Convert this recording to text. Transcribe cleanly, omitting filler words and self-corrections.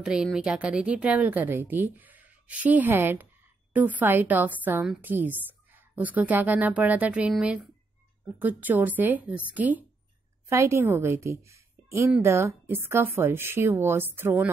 Train में क्या कर रही थी? ट्रेवल कर रही थी। She had to fight off some thieves. उसको क्या करना पड़ा था? ट्रेन में कुछ चोर से उसकी फाइटिंग हो गई थी। In the scuffle she was thrown.